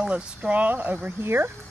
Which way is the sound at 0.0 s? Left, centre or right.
Centre.